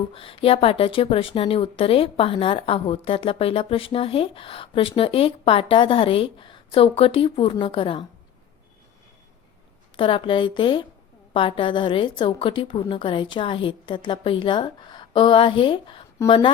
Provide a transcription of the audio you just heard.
या पाठाचे प्रश्न आणि उत्तरे पाहणार आहोत. त्यातला पहिला प्रश्न आहे, प्रश्न 1, पाठाधारे चौकटी पूर्ण करा. तर आपल्याला इथे पाठाधारे चौकटी पूर्ण करायच्या आहेत. त्यातला पहिला अ आहे, मना.